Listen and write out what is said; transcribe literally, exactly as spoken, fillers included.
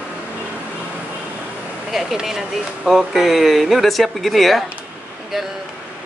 Ini kayak gini nanti. Oke, ini udah siap begini ya? Tinggal.